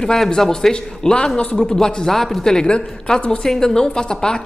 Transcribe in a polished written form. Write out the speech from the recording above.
Vai avisar vocês lá no nosso grupo do WhatsApp, do Telegram. Caso você ainda não faça parte.